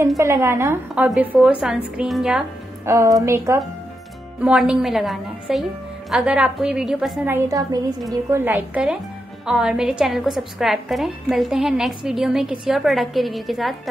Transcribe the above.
Skin पे लगाना और बिफोर सनस्क्रीन या मेकअप मॉर्निंग में लगाना है, सही है। अगर आपको ये वीडियो पसंद आई है तो आप मेरी इस वीडियो को लाइक करें और मेरे चैनल को सब्सक्राइब करें। मिलते हैं नेक्स्ट वीडियो में किसी और प्रोडक्ट के रिव्यू के साथ।